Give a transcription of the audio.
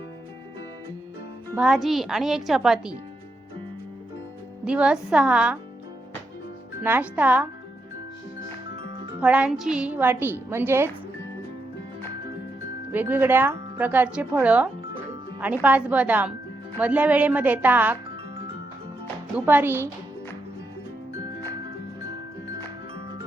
भाजी आणि एक चपाती. दिवस 6, नाश्ता, फळांची वाटी म्हणजेच वेगवेगळ्या प्रकारचे फळं आणि 5 बदाम. मधल्या वेळेमध्ये ताक. दुपारी.